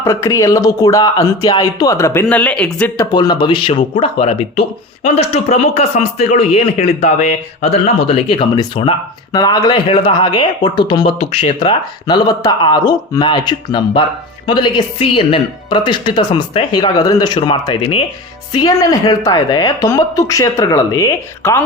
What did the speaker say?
ಪ್ರಕ್ರಿಯೆ ಎಲ್ಲವೂ ಕೂಡ ಅಂತ್ಯ ಆಯಿತು. ಅದರ ಬೆನ್ನಲ್ಲೇ ಎಕ್ಸಿಟ್ ಪೋಲ್ನ ಭವಿಷ್ಯವೂ ಕೂಡ ಹೊರಬಿತ್ತು. ಒಂದಷ್ಟು ಪ್ರಮುಖ ಸಂಸ್ಥೆಗಳು ಏನು ಹೇಳಿದ್ದಾವೆ, ಅದನ್ನ ಮೊದಲಿಗೆ ಗಮನಿಸೋಣ. ನಾನು ಆಗಲೇ ಹೇಳಿದ ಹಾಗೆ ಒಟ್ಟು 90 ಕ್ಷೇತ್ರ, 46 ಮ್ಯಾಜಿಕ್ ನಂಬರ್. ಮೊದಲಿಗೆ CNN ಪ್ರತಿಷ್ಠಿತ ಸಂಸ್ಥೆ, ಹೀಗಾಗಿ ಅದರಿಂದ ಶುರು ಮಾಡ್ತಾ ಇದ್ದೀನಿ. CNN ಹೇಳ್ತಾ ಇದೆ, 90 ಕ್ಷೇತ್ರಗಳಲ್ಲಿ ಕಾಂಗ್ರೆಸ್.